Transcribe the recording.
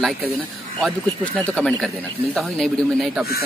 Like कर देना, और भी कुछ पूछना है तो कमेंट कर देना। तो मिलता हूँ नई वीडियो में नए टॉपिक।